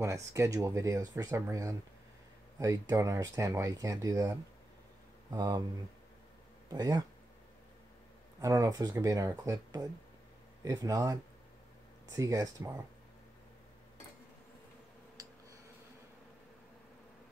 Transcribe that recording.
When I schedule videos for some reason. I don't understand why you can't do that. But yeah. I don't know if there's going to be another clip, but if not, see you guys tomorrow.